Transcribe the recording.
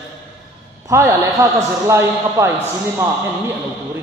Phaiah lehkha ka zir laiin ka pa in cinema en miah lo turin.